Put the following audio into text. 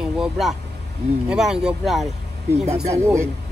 Wọ bra, ẹ bá ń yọ bra rẹ̀ kí n fi sowó mi.